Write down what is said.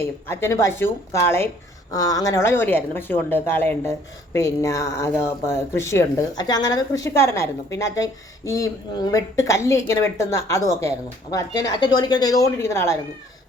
അച്ഛന് പശുവും കാളയും അങ്ങനെയുള്ള ജോലിയായിരുന്നു. പശുവുണ്ട്, കാളയുണ്ട്, പിന്നെ അത് കൃഷിയുണ്ട്. അച്ഛൻ അങ്ങനെ കൃഷിക്കാരനായിരുന്നു. പിന്നെ അച്ഛൻ ഈ കല്ല് ഇങ്ങനെ വെട്ടുന്ന അതുമൊക്കെ ആയിരുന്നു. അപ്പോൾ അച്ഛൻ ജോലിക്ക് ചെയ്തുകൊണ്ടിരിക്കുന്ന ഒരാളായിരുന്നു.